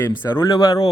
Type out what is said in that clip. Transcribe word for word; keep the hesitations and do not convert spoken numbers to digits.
Рульове.